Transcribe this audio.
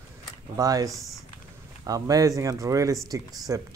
Nice, amazing and realistic shape.